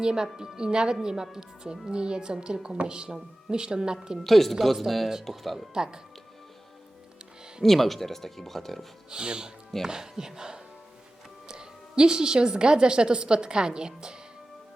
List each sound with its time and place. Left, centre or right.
0.0 s a woman's voice: right
4.2 s a woman's voice: centre
5.7 s a woman's voice: right
7.6 s speech: centre
9.0 s a woman's voice: right
9.8 s a woman's voice: centre